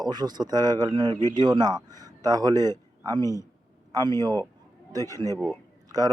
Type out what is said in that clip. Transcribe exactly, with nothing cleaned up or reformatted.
অসুস্থ থাকাকালীন ভিডিও না, তাহলে আমি আমিও দেখে নেব। কারণ।